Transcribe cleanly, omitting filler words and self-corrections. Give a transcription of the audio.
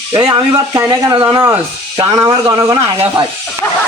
এই আমি ভাত খাই না কেন জানোস? কারণ আমার ঘন ঘন আগা পাই।